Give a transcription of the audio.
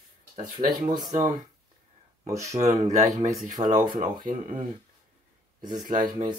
Das Flächenmuster muss schön gleichmäßig verlaufen, auch hinten ist es gleichmäßig.